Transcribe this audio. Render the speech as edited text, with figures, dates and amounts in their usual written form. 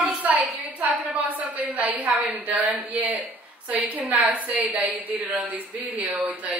It's like you're talking about something that you haven't done yet, so you cannot say that you did it on this video, that